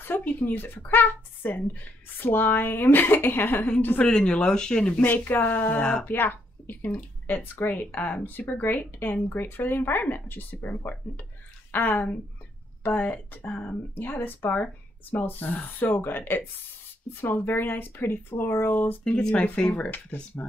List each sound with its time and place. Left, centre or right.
0.0 s a woman's voice: left
4.0 s speech: centre
5.0 s a woman's voice: left
19.1 s speech: left